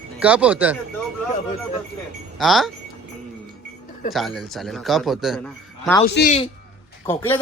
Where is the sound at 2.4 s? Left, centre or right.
Centre.